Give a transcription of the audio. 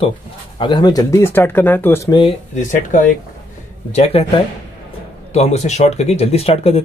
तो अगर हमें जल्दी स्टार्ट करना है तो इसमें रीसेट का एक जैक रहता है, तो हम उसे शॉर्ट करके जल्दी स्टार्ट कर देते।